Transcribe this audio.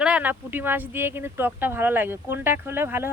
না পুঁটি মাছ দিয়ে কিন্তু টকটা ভালো লাগে, কোনটা খেলে ভালো।